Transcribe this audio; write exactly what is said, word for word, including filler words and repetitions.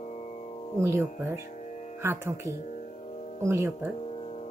उंगलियों पर, हाथों की उंगलियों पर।